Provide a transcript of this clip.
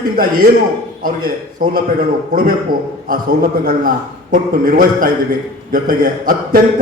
ಇಂದ ಏನು ಅವ್ರಿಗೆ ಸೌಲಭ್ಯಗಳು ಕೊಡಬೇಕು, ಆ ಸೌಲಭ್ಯಗಳನ್ನ ಕೊಟ್ಟು ನಿರ್ವಹಿಸ್ತಾ ಇದ್ದೀವಿ. ಜೊತೆಗೆ ಅತ್ಯಂತ.